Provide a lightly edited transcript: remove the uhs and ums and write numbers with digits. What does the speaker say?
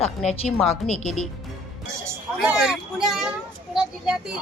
टाकण्याची मागणी केली. पुणे जिल्ह्यातील.